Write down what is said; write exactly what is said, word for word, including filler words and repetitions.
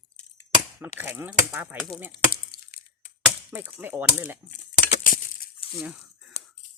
มันแข็งนะปลาไผ่พวกเนี้ย ไม่ไม่อ่อนเลยแหละ เนี่ย